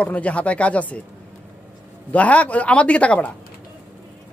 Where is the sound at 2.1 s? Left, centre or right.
Centre.